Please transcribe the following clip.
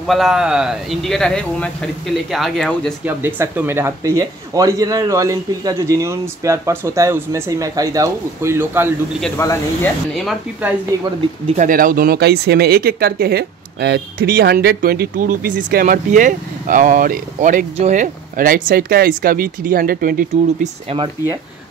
वाला इंडिकेटर है वो मैं खरीद के लेके आ गया हूँ, जैसे कि आप देख सकते हो मेरे हाथ पे ही है। ओरिजिनल रॉयल एनफील्ड का जो genuine spare parts होता है उसमें से ही मैं खरीदा हूँ, कोई लोकल डुप्लीकेट वाला नहीं है। MRP price भी एक बार दिखा दे रहा हूँ, दोनों का ही सेम है, एक एक करके है। 322 रुपीज़ इसका MRP है और एक जो है राइट साइड का है, इसका भी 322 रुपीज़ MRP है।